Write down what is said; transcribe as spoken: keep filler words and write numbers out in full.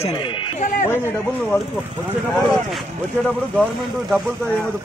పోయి నీ డబ్బులు నువ్వు అడుక్కో. వచ్చేటప్పుడు వచ్చేటప్పుడు గవర్నమెంట్ డబ్బులతో ఏమో.